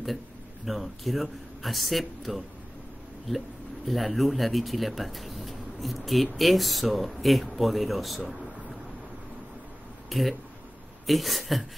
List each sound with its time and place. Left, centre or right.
0.7 s a man's voice: centre
10.0 s a man's voice: centre